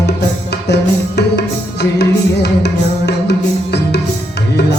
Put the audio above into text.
തട്ടമിട്ട് വെള്ളിയരഞ്ഞാണം കെട്ടി.